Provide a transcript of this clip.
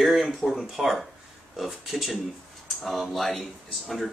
Very important part of kitchen lighting is under.